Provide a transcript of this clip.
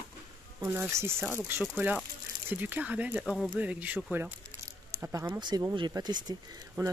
On a aussi ça, donc chocolat. C'est du caramel enrobé avec du chocolat. Apparemment c'est bon, j'ai pas testé. On a